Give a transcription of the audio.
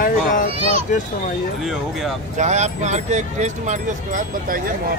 थोड़ा टेस्ट फरमाइए। चलिए हो गया। चाहे आप मार के एक टेस्ट मारिए, उसके बाद बताइए।